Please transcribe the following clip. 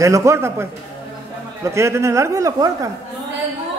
Lo corta, pues. Lo quiere tener largo y lo corta.